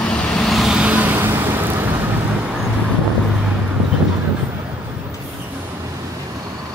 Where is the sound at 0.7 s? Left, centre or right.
Centre.